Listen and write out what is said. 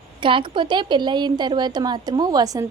కాకపోతే పెళ్ళయిన తర్వాత మాత్రము వసంత.